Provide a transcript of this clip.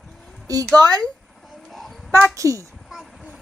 Eagle পাখি।